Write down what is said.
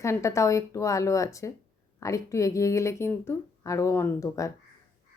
এখানটা তাও একটু আলো আছে, আর একটু এগিয়ে গেলে কিন্তু আরও অন্ধকার।